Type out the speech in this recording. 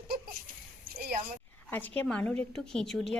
আজকে মানুর একটু খিচুড়ি।